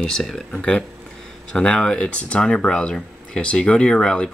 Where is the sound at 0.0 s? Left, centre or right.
Centre.